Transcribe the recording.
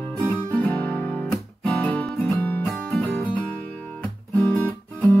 (no speech)